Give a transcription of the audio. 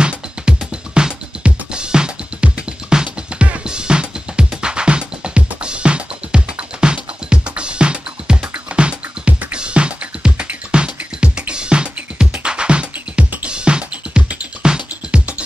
(no speech)